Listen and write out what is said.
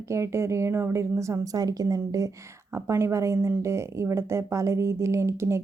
ആയിട്ട് രേണു അവിടെ ഇരുന്ന് സംസാരിക്കുന്നുണ്ട്. അപ്പാണി പറയുന്നുണ്ട്, ഇവിടുത്തെ പല രീതിയിൽ എനിക്ക്.